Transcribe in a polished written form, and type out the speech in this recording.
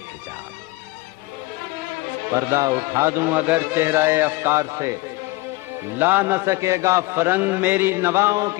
हिजाब। पर्दा उठा दूं अगर चेहराए अफकार से, ला न सकेगा फरंग मेरी नवाओं।